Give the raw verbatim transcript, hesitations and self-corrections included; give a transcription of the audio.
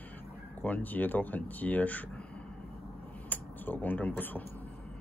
关节都很结实，做工真不错。